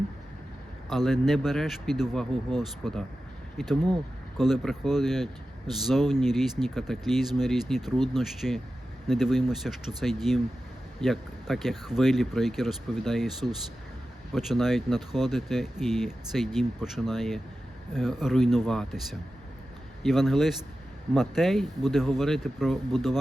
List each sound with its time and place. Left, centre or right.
0.9 s speech: centre
4.4 s speech: centre